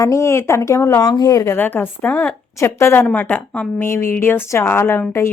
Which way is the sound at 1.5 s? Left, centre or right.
Left.